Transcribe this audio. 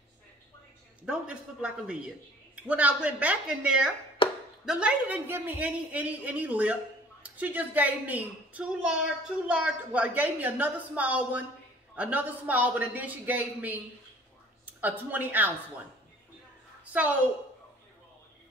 Don't this look like a lid? When I went back in there, the lady didn't give me any lip. She just gave me two large, well, gave me another small one, and then she gave me a 20-ounce one. So